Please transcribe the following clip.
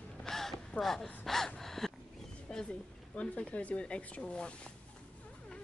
Bras. Cozy. Wonderfully cozy with extra warmth.